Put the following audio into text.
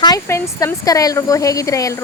Hi friends, ನಮಸ್ಕಾರ ಎಲ್ರಿಗೂ. ಹೇಗಿದ್ದೀರಾ ಎಲ್ಲರೂ?